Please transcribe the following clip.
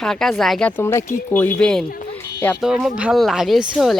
ফাঁকা জায়গা, তোমরা কি কইবেন, এত মোক ভাল লাগেছিল।